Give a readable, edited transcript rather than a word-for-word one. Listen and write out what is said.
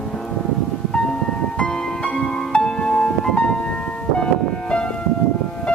(no speech)